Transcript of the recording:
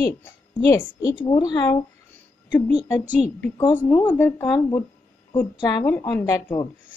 Yes, it would have to be a jeep because no other car could travel on that road.